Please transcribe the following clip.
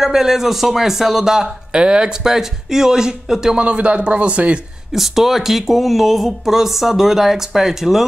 Beleza, eu sou o Marcelo da Expert e hoje eu tenho uma novidade para vocês. Estou aqui com um novo processador da Expert.